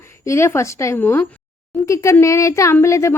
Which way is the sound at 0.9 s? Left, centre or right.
Left.